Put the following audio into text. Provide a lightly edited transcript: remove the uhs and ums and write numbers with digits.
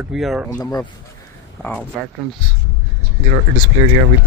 We are a number of veterans. They are displayed here with.